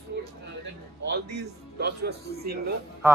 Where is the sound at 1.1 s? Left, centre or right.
Right.